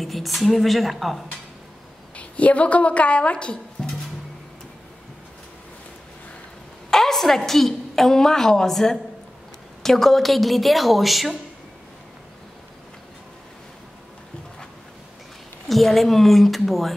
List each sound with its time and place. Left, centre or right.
0.0 s a woman's voice: centre
2.1 s a woman's voice: left
6.9 s a woman's voice: centre
15.7 s a woman's voice: centre